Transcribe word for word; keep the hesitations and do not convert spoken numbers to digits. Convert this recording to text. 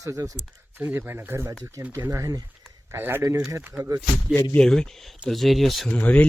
જઉં છું સંજયભાઈના ઘર બાજુ, કેમ કે ના હે ને કાલ લાડોની છે, તો અગાઉથી તૈયાર બિયાર હોય તો જઈ રહ્યો છું હું હવેલી.